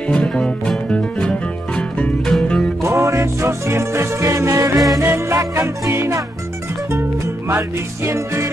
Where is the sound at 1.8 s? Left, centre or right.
Centre.